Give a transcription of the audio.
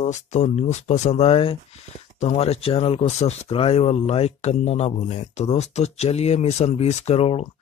दोस्तों न्यूज़ पसंद आए तो हमारे चैनल को सब्सक्राइब और लाइक करना ना भूलें। तो दोस्तों चलिए मिशन 20 करोड़।